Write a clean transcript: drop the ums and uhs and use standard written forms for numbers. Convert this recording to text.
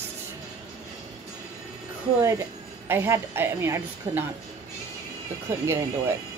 I mean, I just could not, I couldn't get into it.